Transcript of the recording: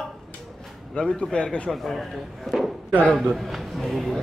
रवि तू पैर का शॉट पकड़। उधर।